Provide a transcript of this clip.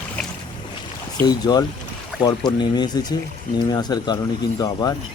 সেই জল পরপর নেমে এসেছে। নেমে আসার কারণে কিন্তু আবার।